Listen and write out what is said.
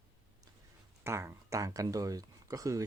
ต่างกันโดยก็คือ